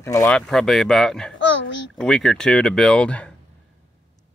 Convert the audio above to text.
A lot, probably about a week or two to build.